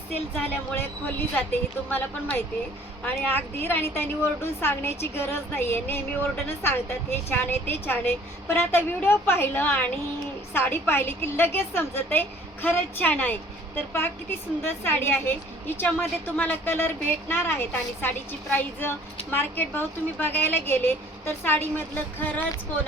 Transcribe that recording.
Sale झाल्यामुळे खोलली जाते, हे तुम्हाला पण माहिती आहे. आणि अगदी राणी त्यांनी ओरडून सांगण्याची गरज नाही आहे, नेहमी ओरडूनच सांगतात हे छान आहे, ते छान आहे. पण आता व्हिडिओ पाहिलं आणि साडी पाहिली की लगेच समजत आहे खरंच छान आहे. तर पहा किती सुंदर साडी आहे. हिच्यामध्ये तुम्हाला कलर भेटणार आहेत आणि साडीची प्राईज, मार्केट भाव तुम्ही बघायला गेले तर साडीमधलं खरंच कोण.